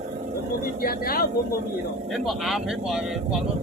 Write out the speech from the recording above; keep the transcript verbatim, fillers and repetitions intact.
ผมบ่มีเกียร์แล้วผมบ่มีหรอก เห็นบ่อามเห็นบ่ไอ้พวกรถ